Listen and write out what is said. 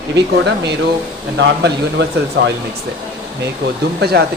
ఇవి కూడా మీరు normal universal soil mix. మీకు దుంప జాతి.